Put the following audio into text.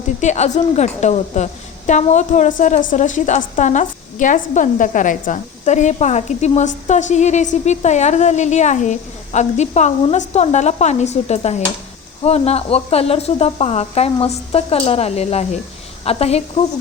ते अजून घट्ट होतं. त्यामुळं थोडंसं रसरशीत असतानाच गॅस बंद करायचा. तर हे पहा किती मस्त अशी ही रेसिपी तयार झालेली आहे. अगदी पाहूनच तोंडाला पाणी सुटत आहे, हो ना. व कलरसुद्धा पहा काय मस्त कलर आलेला आहे. आता हे खूप.